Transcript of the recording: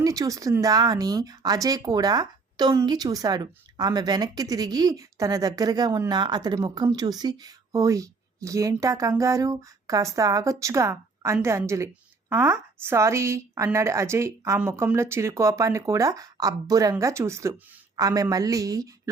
చూస్తుందా అని అజయ్ కూడా తొంగి చూశాడు. ఆమె వెనక్కి తిరిగి తన దగ్గరగా ఉన్న అతడి ముఖం చూసి, ఓయ్ ఏంటా కంగారు, కాస్త ఆగొచ్చుగా అంది అంజలి. ఆ సారీ అన్నాడు అజయ్ ఆ ముఖంలో చిరుకోపాన్ని కూడా అబ్బురంగా చూస్తూ. ఆమె మళ్ళీ.